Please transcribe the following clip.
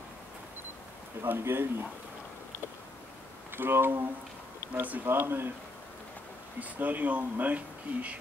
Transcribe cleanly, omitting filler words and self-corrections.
Ewangelii, którą nazywamy historią męki i